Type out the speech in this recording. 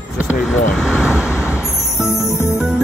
Just need one.